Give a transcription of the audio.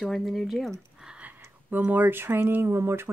Joined the new gym. Wilmore Training, Wilmore.